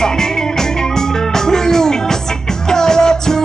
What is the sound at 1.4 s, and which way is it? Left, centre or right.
Music, centre.